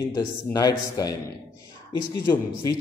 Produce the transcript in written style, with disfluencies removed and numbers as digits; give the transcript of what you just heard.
In the night sky में। इसकी जो।